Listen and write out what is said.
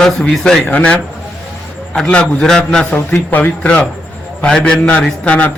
સરસ વિષય અને આટલા ગુજરાતના સૌથી પવિત્ર ભાઈ બહેનના રિશ્તાના.